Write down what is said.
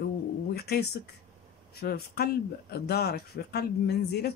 ويقيسك في قلب دارك، في قلب منزلك.